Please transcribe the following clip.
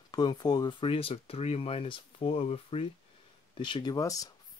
Put in 4 over 3, so 3 minus 4 over 3. This should give us